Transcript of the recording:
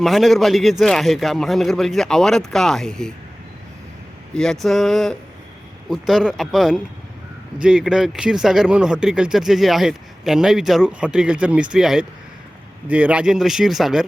महानगरपालिकेचं आहे का? महानगरपालिकेच्या आवारात का आहे हे? याचं उत्तर आपण जे इकडं क्षीरसागर म्हणून हॉर्टिकल्चरचे जे आहेत त्यांनाही विचारू. हॉर्टिकल्चर मिस्त्री आहेत जे राजेंद्र क्षीरसागर.